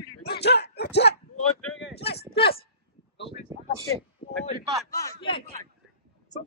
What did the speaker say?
Go on, Dougie. Yes.